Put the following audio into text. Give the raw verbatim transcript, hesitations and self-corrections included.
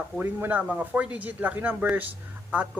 Kunin mo na ang mga four-digit lucky numbers at